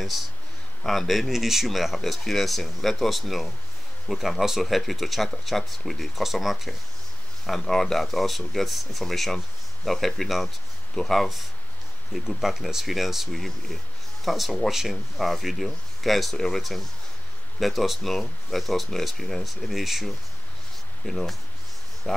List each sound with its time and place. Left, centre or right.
0.8 s speech: centre
12.3 s speech: centre
22.0 s speech: centre